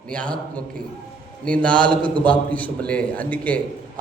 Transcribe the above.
నీ ఆత్మకి, నీ నాలుకకు బాప్తిసములే. అందుకే.